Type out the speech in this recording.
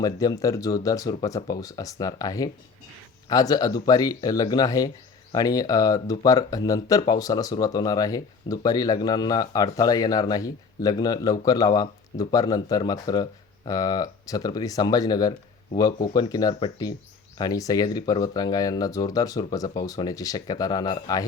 मध्यम तर जोरदार स्वरूपाचा पाऊस असणार आहे. आज दुपारी लग्न आहे आणि दुपार नंतर पावसाला सुरुवात होणार आहे. दुपारी लग्नांना अडथळा येणार नाही, लग्न लवकर लावा. दुपारनंतर मात्र छत्रपती संभाजीनगर व कोकण किनारपट्टी आणि सह्याद्री पर्वतरांगा यांना जोरदार स्वरूपाचा पाऊस होण्याची शक्यता राहणार आहे.